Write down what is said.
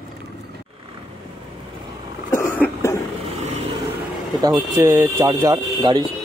এটা হচ্ছে চার্জার গাড়ির।